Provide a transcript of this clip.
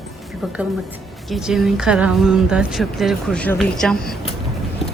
Bir bakalım hadi. Gecenin karanlığında çöpleri kurcalayacağım.